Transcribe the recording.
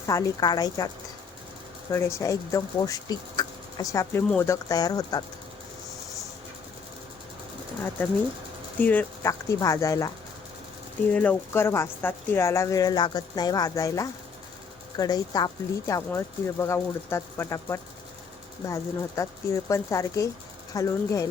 साली काढायच्यात थोड्याशा, एकदम पौष्टिक असे आपले मोदक तयार होतात. आता मी तीळ टाकते भाजायला. तीळ लवकर भाजतात, तिळाला वेळ लागत नाही भाजायला. कढई तापली त्यामुळं तीळ बघा उडतात, पटापट भाजून होतात. तीळ पण सारखे हलवून घ्यायला.